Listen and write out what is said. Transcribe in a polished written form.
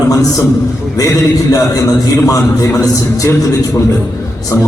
മനസ്സും വേദനിക്കില്ല എന്ന തീരുമാനത്തെ മനസ്സിൽ ചേർത്ത് വെച്ചുകൊണ്ട് സമൂഹ.